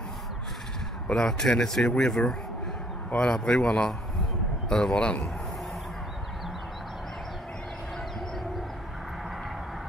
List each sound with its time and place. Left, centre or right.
1.0 s speech: centre